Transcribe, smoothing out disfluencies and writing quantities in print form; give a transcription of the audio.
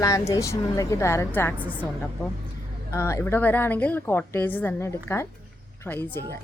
പ്ലാന്റേഷനിലേക്ക് direct access ഉണ്ട്. അപ്പോൾ ഇവിടെ വരാണെങ്കിൽ കോട്ടേജ് തന്നെ എടുക്കാൻ ട്രൈ ചെയ്യുക.